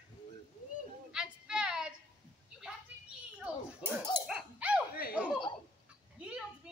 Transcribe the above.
And third, you have to yield. Oh. Yield.